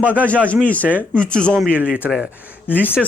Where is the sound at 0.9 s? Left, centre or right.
Right.